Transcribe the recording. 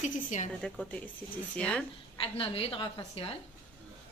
Esthéticienne. هذا côté esthéticienne. عندنا le hydrafacial.